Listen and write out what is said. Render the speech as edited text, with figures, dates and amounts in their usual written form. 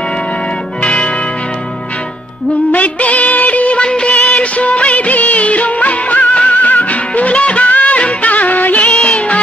உம்மை தேடி வந்தேன் சுமை தீரும் அம்மா, உலகாளும் தாயே.